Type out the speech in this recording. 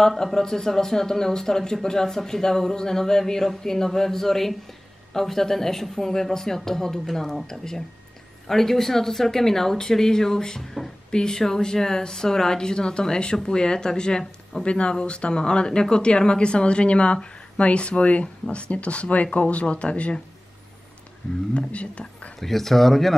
A pracuje se vlastně na tom neustále, protože pořád se přidávají různé nové výrobky, nové vzory a už ten e-shop funguje vlastně od toho dubna, no, takže. A lidi už se na to celkem i naučili, že už píšou, že jsou rádi, že to na tom e-shopu je, takže objednávají tam. Ale jako ty jarmarky samozřejmě mají vlastně to svoje kouzlo, takže tak. Takže celá rodina.